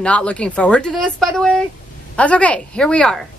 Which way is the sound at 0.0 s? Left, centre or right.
Centre.